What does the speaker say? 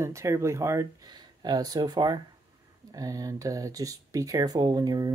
Terribly hard so far, and just be careful when you're